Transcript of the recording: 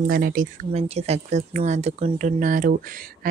నటిస్తూ మంచి సక్సెస్ను అందుకుంటున్నారు.